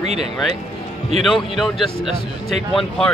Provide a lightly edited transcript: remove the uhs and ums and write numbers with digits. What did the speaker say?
Reading, right? You don't just take one part.